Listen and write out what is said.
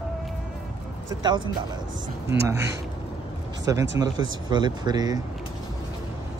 It's $1,000. Nah. $17 is really pretty.